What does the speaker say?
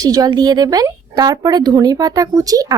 জল দিয়ে দেবেন। তারপরে ধনে পাতা কুচি আর